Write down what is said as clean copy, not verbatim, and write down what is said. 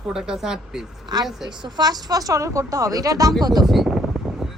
Product আছে 8 piece, ঠিক আছে? 8 piece. তো first first order করতে হবে। এটার দাম কত?